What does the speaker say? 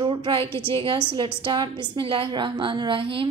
ज़रूर ट्राई कीजिएगा। So let's start. बिस्मिल्लाहिर्रहमानिर्रहीम।